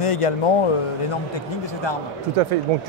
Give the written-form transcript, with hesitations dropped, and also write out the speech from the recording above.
Également les normes techniques de cette arme. Tout à fait. Donc